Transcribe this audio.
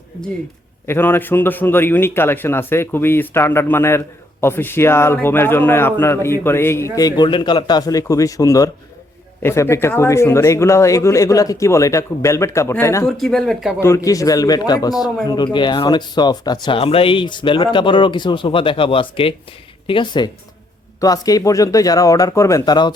জি। এখানে অনেক সুন্দর সুন্দর ইউনিক কালেকশন আছে, খুবই স্ট্যান্ডার্ড মানের অফিসিয়াল হোমের জন্য আপনার ই করে। এই গোল্ডেন কালারটা আসলে খুবই সুন্দর, এই ফ্যাব্রিকটা খুবই সুন্দর। এগুলাকে কি বলে? এটা খুব ভেলভেট কাপড়, তাই না? তুর্কি ভেলভেট কাপড়। তুর্কিশ ভেলভেট কাপড়, অনেক সফট। আচ্ছা, আমরা এই ভেলভেট কাপড়েরও কিছু সোফা দেখাবো আজকে, ঠিক আছে? তো আজকে এই পর্যন্তই। যারা অর্ডার করবেন তারা।